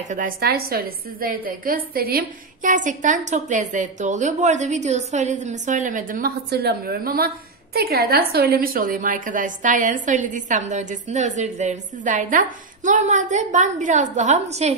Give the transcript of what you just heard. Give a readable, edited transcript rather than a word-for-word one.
Arkadaşlar şöyle sizlere de göstereyim. Gerçekten çok lezzetli oluyor. Bu arada videoda söyledim mi söylemedim mi hatırlamıyorum ama tekrardan söylemiş olayım arkadaşlar. Yani söylediysem de öncesinde özür dilerim sizlerden. Normalde ben biraz daha şehriye